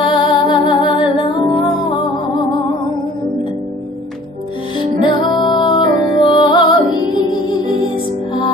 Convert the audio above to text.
Alone. No, His